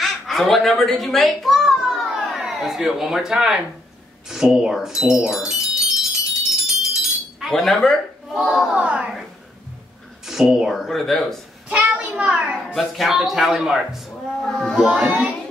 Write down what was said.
So what number did you make? 4. Let's do it one more time. 4, 4. What number? 4. 4. What are those? Tally marks. Let's count the tally marks. 1.